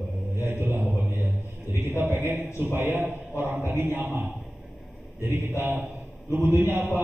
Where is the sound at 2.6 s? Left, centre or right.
Right.